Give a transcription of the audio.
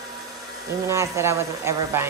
Even though I said I wasn't ever buying.